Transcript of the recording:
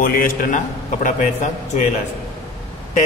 પોલિએસ્ટરના કપડાં પહેરતા જોયેલા છે.